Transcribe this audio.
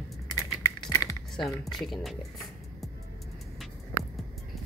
Some chicken nuggets.